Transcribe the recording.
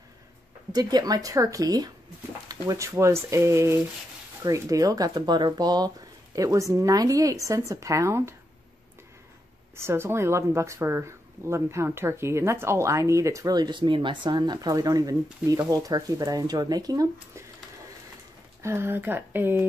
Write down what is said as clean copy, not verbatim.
Did get my turkey, which was a great deal. Got the Butterball. It was 98 cents a pound. So it's only 11 bucks for 11-pound turkey. And that's all I need. It's really just me and my son. I probably don't even need a whole turkey, but I enjoy making them. Got a